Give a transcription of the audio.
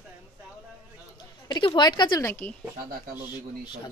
এটা কি হোয়াইট কাজল নাকি? সাদা কালো বেগুনি।